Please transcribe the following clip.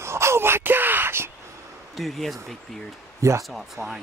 Oh my gosh! Dude, he has a big beard. Yeah. I saw it flying.